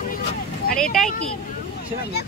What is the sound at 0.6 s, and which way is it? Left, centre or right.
Speech, left.